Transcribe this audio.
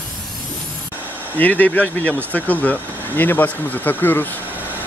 Yeni debriyaj bilyamız takıldı. Yeni baskımızı takıyoruz.